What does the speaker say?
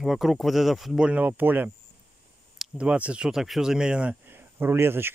Вокруг вот этого футбольного поля 20 соток, все замерено рулеточкой.